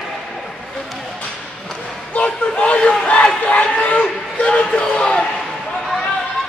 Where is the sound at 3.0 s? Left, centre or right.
Left.